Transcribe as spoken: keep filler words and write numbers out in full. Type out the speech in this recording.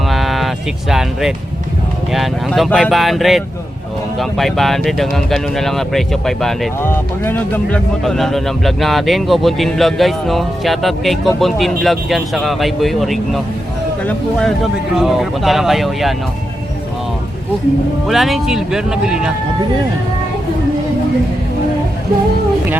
Mga six hundred. Yan, hanggang five hundred. Oh, hanggang five hundred, hanggang ganun na lang ang presyo, five hundred. Ah, pag nanood ng vlog mo to Pag nanood ng vlog natin, Khobuntin Vlog guys, no. Shoutout kay Khobuntin Vlog dyan, saka kay Boy Origno. Punta lang po kayo doon, may Oh, punta lang kayo, yan, no. Oh. Uh, wala na yung silver, nabili na. Nabili na. Na.